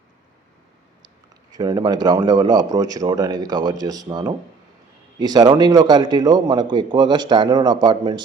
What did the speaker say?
చూడండి, మన గ్రౌండ్ లెవెల్లో అప్రోచ్ రోడ్ అనేది కవర్ చేస్తున్నాను. ఈ సరౌండింగ్ లొకాలిటీలో మనకు ఎక్కువగా స్టాండర్డ్ అపార్ట్మెంట్స్.